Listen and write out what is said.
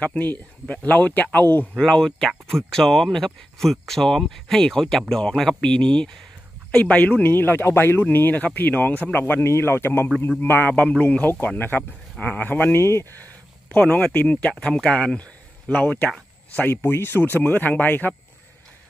ครับนี่เราจะฝึกซ้อมนะครับ ฝึกซ้อมให้เขาจับดอกนะครับ ปีนี้ ไอ้ใบรุ่นนี้เราจะเอาใบรุ่นนี้นะครับ พี่น้องสำหรับวันนี้เราจะมาบำรุงเขาก่อนนะครับ วันนี้ พ่อน้องไอติมจะทำการ เราจะใส่ปุ๋ยสูตรเสมอทางใบครับ